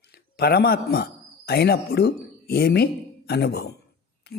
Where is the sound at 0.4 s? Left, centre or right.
Left.